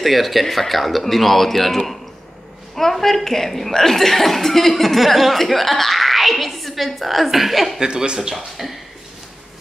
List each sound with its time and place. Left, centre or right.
0.0 s speech: centre
7.8 s speech: right
8.2 s speech: centre